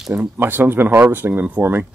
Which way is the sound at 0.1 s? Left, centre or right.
Right.